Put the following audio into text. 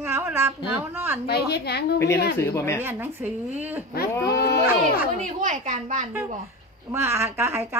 งาหลับเหงานอนอยู่ ไปเฮ็ดหยัง ไปเรียนหนังสือบ่แม่ ไปเรียนหนังสือ โอ้ มื้อนี้ครูให้การบ้านอยู่บ่ มาก็ให้กา